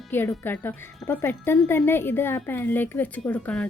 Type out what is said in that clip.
എടുക്കാം കേട്ടോ. അപ്പോൾ പെട്ടെന്ന് തന്നെ ഇത് ആ പാനിലേക്ക് വെച്ച് കൊടുക്കണം.